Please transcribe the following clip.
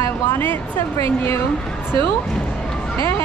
I wanted to bring you to